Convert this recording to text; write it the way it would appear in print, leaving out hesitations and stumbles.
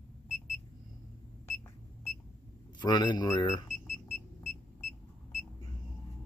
Front and rear.